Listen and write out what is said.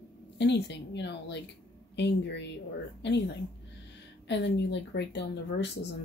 Anything, you know, like angry or anything. And then you like write down the verses and